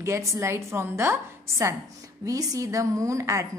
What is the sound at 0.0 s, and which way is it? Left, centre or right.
A woman's voice, right.